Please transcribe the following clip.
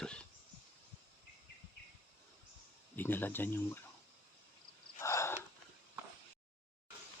Dinala dyan yung ano.